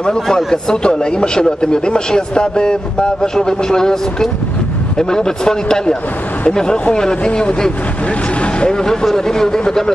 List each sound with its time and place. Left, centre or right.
0.0 s a man's voice: left